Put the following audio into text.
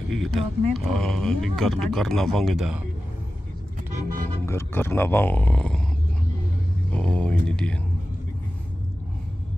Lagi kita. Lewat metro. Oh, ini Gare de Carnavant kita. Gare Carnavant. Oh, ini dia.